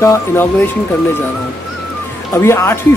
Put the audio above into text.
का इनॉग्रेशन करने जा रहा हूँ। अब ये 8वीं।